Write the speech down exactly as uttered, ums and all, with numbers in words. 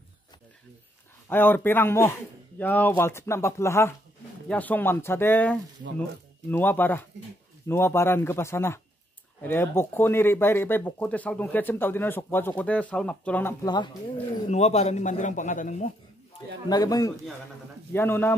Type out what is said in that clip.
Ay or pirang mo ya walchip na baplaha ya song manchade nuwa bara nuwa bara ngapasana re bokko ni re bai re bai bokko te sal dongke chim taudina sokba jokote sal naptolang naplaha nuwa barani mandirang banga danang mo nagebang ya nona.